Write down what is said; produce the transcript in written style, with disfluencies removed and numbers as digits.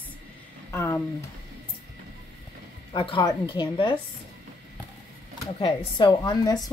A cotton canvas. Okay, so on this